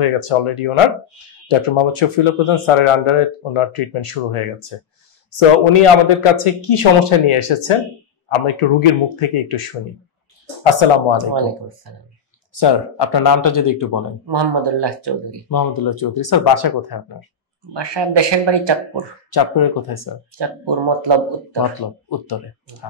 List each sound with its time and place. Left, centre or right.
0.0 s a man's voice: left
12.5 s speech: left
14.2 s speech: right
15.5 s speech: left
17.7 s speech: right
19.3 s speech: left
20.3 s speech: right
21.7 s speech: left